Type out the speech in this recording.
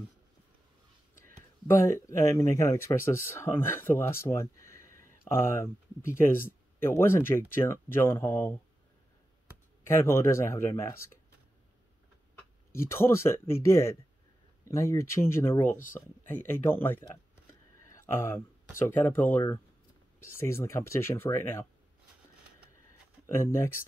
But, I mean, I kind of expressed this on the last one, because it wasn't Jake Gyllenhaal. Caterpillar doesn't have to unmask. You told us that they did. Now you're changing the rules. I don't like that. So Caterpillar stays in the competition for right now. And next